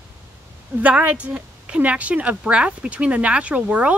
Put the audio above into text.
That connection of breath between the natural world